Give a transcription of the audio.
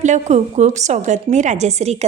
आपलं खूप खूप स्वागत. मी राजश्री.